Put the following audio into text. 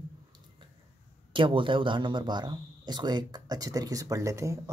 क्या बोलता है उदाहरण नंबर 12, इसको एक अच्छे तरीके से पढ़ लेते हैं।